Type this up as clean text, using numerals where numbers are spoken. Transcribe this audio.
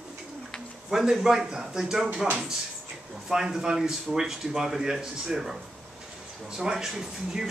When they write that, they don't write find the values for which dy by dx is 0. So actually for you